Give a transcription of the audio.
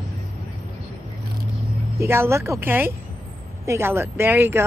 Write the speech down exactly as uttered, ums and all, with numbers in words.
You gotta look, okay? You gotta look. There you go.